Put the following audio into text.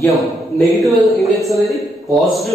M. Negative index అనేది positive.